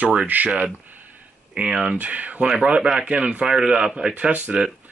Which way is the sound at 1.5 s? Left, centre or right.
Centre.